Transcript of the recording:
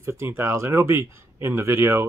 15,000. It'll be in the video.